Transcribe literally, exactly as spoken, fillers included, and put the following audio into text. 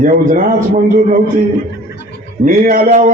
योजनाच मंजूर नव्हती. मी आल्यावर.